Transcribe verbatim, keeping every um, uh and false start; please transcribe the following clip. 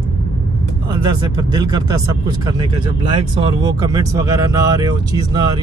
अंदर से फिर दिल करता है सब कुछ करने का, जब लाइक्स और वो कमेंट्स वगैरह ना आ रहे हो, चीज़ ना आ रही।